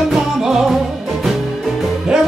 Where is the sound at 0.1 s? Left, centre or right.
Centre.